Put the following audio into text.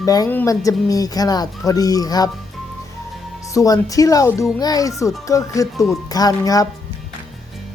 แบงค์มันจะมีขนาดพอดีครับ ส่วนที่เราดูง่ายสุดก็คือตูดคันครับ